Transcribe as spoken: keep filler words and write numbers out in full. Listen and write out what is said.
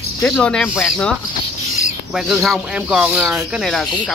Tiếp luôn em vẹt nữa, vẹt gừng hồng em còn cái này là cũng cặp.